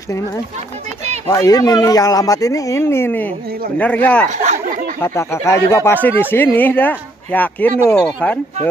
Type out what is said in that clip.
Ini mah. Wah, ini nih yang lambat ini nih. Bener ya? Kata kakak juga pasti di sini dah. Yakin tuh kan?